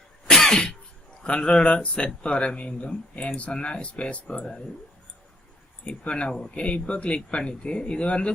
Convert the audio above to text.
கண்ட்ரோலோட set போகிற மீண்டும், ஏன்னு சொன்னால் ஸ்பேஸ் போகாது. இப்போ நான் ஓகே. இப்போ கிளிக் பண்ணிவிட்டு இது வந்து.